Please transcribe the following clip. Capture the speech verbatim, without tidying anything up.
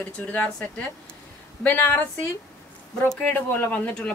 ഒരു churidar set, Banarasi brocade പോലെ വന്നിട്ടുള്ള.